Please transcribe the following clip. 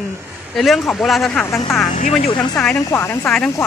ในเรื่องของโบราณสถานต่างๆ ที่มันอยู่ทั้งซ้ายทั้งขวาทั้งซ้ายทั้งขวา